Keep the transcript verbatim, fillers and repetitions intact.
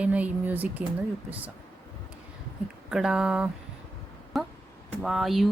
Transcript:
ఈ మ్యూజిక్ ఏందో చూపిస్తా ఇక్కడ. వాయు.